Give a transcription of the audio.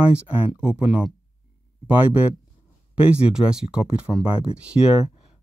And open up Bybit, paste the address you copied from Bybit here.